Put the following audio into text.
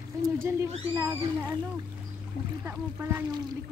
Ay, no, dyan di mo sinabi na ano. Nakita mo pala yung likod.